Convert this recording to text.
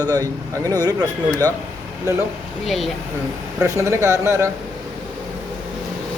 അങ്ങനെ ഒരു പ്രശ്നമില്ല, ഇല്ലല്ലോ? ഇല്ലില്ല. പ്രശ്നത്തിന് കാരണം ആരാ?